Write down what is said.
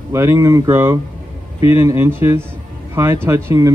Letting them grow, feet and inches, high touching the.